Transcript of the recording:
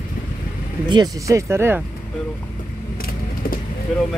16 tareas. Pero me